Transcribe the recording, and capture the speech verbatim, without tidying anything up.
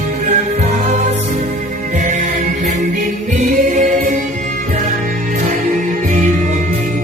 พระฟ้าสุดแดนแผ่นดินนี้ พระพันปีหลวง